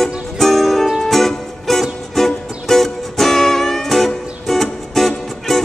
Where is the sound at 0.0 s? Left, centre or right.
Centre.